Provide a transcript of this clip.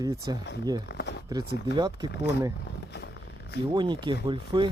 Дивіться, є 39-ки кони, іоніки, гольфи.